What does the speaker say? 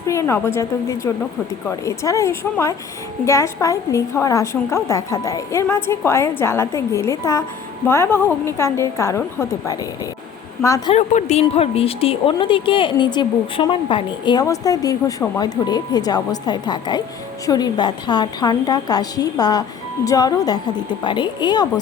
Spray নবজাতকদের জন্য ক্ষতিকর। এছাড়া এ সময় gas pipe leak হওয়ার আশঙ্কাও দেখা দেয়। এর মাঝে কয়েল জ্বালাতে গেলে তা ভয়াবহ অগ্নিকাণ্ডের কারণ হতে পারে। মাথার উপর দিনভর বৃষ্টি, অন্যদিকে নিচে বুক সমান পানি। এই অবস্থায় দীর্ঘ সময় ধরে ভেজা অবস্থায় থাকায় শরীর ব্যথা, ঠান্ডা, কাশি বা জ্বরও দেখা দিতে পারে। এই অবস্থায়।